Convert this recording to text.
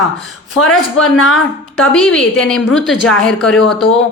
ફરજ પરના તબીબે તેને મૃત જાહેર કર્યો હતો.